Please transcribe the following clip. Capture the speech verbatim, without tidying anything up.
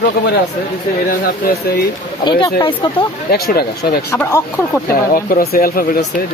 রকমের আছে, এটা আপনার আছে এই, এটা প্রাইস কত? একশো টাকা, সব একশো। আবার অক্ষর করতে পারবেন, অক্ষর আছে, অ্যালফাবেট আছে।